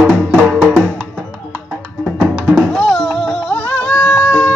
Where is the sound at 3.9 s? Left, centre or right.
Left.